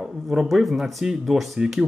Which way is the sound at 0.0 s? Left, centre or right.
Centre.